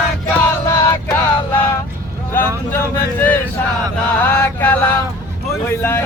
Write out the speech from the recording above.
কালা কালা রং জমেছে সাদা কালা। হইলা।